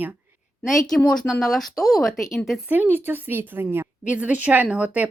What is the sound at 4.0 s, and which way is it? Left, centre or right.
Speech, right.